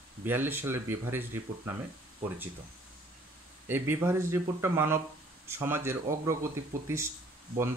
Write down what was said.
42 সালের বিভারিজ রিপোর্ট নামে পরিচিত। এই বিভারিজ রিপোর্টটা মানব সমাজের অগ্রগতি প্রতিবন্ধক।